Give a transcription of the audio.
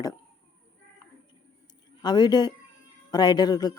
അവയുടെ റൈഡറുകൾ.